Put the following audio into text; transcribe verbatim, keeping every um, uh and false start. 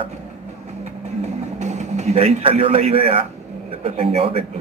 Y, y de ahí salió la idea de este señor de